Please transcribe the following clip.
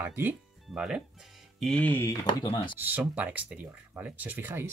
Aquí, ¿vale? Y poquito más. Son para exterior, ¿vale? Si os fijáis,